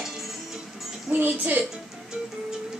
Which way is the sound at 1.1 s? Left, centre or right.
Right.